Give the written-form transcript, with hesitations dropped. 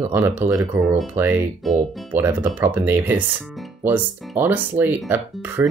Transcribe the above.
On a political roleplay, or whatever the proper name is, was honestly a pretty